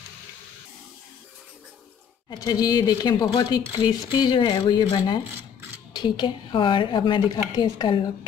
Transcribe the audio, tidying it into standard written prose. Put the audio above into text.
अच्छा जी, ये देखें बहुत ही क्रिस्पी जो है वो ये बना है, ठीक है। और अब मैं दिखाती हूँ इसका लुक।